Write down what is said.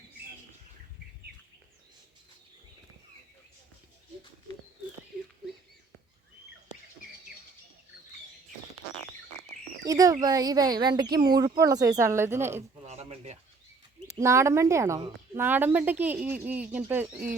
ഇത് ഈ വെണ്ടയ്ക്ക് മുഴുപ്പുള്ള സൈസാണല്ലോ. ഇതിന് നാടൻ വെണ്ടയാണോ? നാടൻ വെണ്ടയ്ക്ക് ഈ ഇങ്ങനത്തെ ഈ